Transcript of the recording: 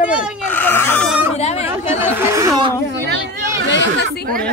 Mira, ve, no. Yo digo que sí.